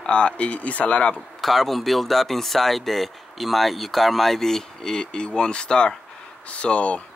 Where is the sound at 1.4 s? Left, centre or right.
Centre.